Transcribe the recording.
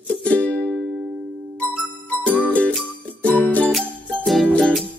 (no speech)